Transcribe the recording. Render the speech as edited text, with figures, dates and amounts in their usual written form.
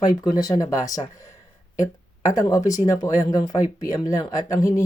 5 ko na siya nabasa. At ang opisina po ay hanggang 5 p.m. lang at ang